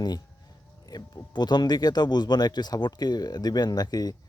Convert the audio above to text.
প্রথম দিকে তো বুঝবো না, একটু সাপোর্ট কি দিবেন নাকি?